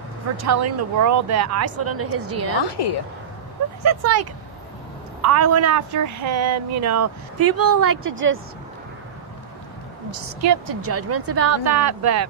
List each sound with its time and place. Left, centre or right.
0.4 s speech: right
2.6 s a woman's voice: left
3.8 s speech: right
7.6 s speech: right
10.4 s speech: right